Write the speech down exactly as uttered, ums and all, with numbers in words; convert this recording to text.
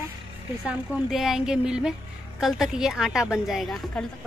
फिर शाम को हम दे आएंगे मिल में। कल तक ये आटा बन जाएगा, कल तक।